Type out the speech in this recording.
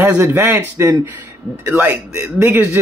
Has advanced and like niggas